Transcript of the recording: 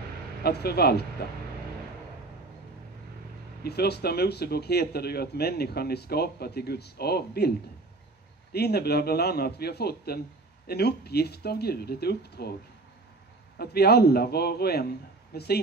Att förvalta. I första Mosebok heter det ju att människan är skapad till Guds avbild. Det innebär bland annat att vi har fått en uppgift av Gud, ett uppdrag. Att vi alla, var och en med sina